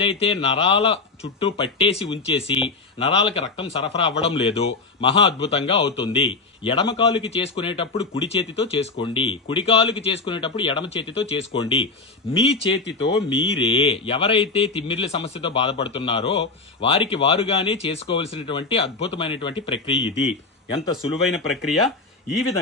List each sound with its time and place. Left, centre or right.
0.0 s speech: left
20.7 s speech: centre